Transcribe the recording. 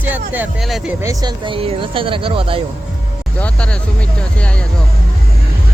છે જ તે પહેલેથી સ્પેશિયલ રથયાત્રા કરવા જ આવ્યો. જો અત્યારે સુમિત જો છે અહીંયા જો.